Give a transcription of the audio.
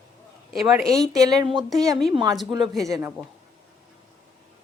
এবার এই তেলের মধ্যেই আমি মাছগুলো ভেজে নেব।